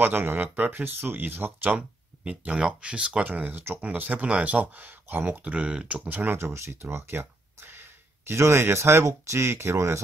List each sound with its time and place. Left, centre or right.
0.0 s speech: right
1.8 s speech: right
5.2 s speech: right
6.0 s speech: right
6.4 s a sound: right
8.4 s speech: right